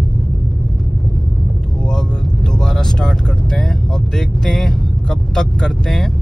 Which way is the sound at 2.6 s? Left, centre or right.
Centre.